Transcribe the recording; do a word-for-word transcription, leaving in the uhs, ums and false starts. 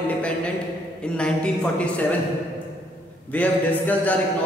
Independent in nineteen forty-seven. We have discussed our economic.